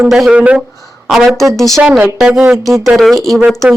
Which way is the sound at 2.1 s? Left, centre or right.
Centre.